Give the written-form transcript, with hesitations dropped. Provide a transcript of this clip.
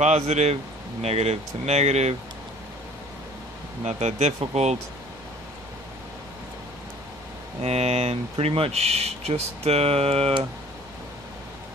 Positive, negative to negative. Not that difficult. And pretty much just